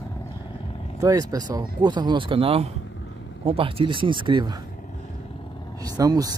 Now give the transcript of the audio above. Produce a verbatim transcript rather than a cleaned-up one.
Então é isso, pessoal. Curta o nosso canal, compartilhe e se inscreva. Estamos